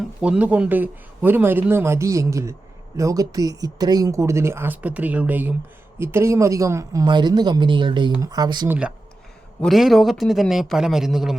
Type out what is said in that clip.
ഒന്നുകൊണ്ട് ഒരു മരുന്ന് മതിയെങ്കിൽ ലോകത്ത് ഇത്രയും കൂടുതൽ ആസ്പത്രികളുടെയും ഇത്രയും അധികം മരുന്ന് കമ്പനികളുടെയും ആവശ്യമില്ല. ഒരേ രോഗത്തിന് തന്നെ പല മരുന്നുകളും.